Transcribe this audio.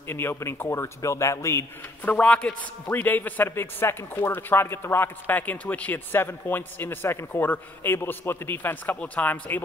In the opening quarter to build that lead. For the Rockets, Bree Davis had a big second quarter to try to get the Rockets back into it. She had 7 points in the second quarter, able to split the defense a couple of times, able